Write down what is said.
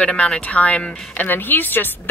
Good amount of time, and then he's just,